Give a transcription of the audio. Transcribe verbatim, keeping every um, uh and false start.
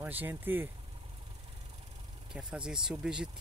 A gente quer fazer esse objetivo.